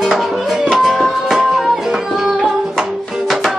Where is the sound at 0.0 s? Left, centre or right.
Centre.